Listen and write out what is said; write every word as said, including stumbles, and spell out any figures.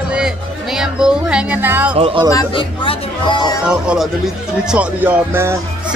Me and Boo hanging out with my Hold, hold on, big brother. Hold, hold, hold on, let me, let me talk to y'all, man.